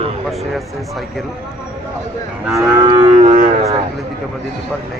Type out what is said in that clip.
পাশে আছে সাইকেল, সাইকেলের দিকে আমরা যেতে পারি না।